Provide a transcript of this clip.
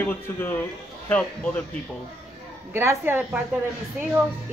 Able to go help other people. Gracias de parte de mis hijos.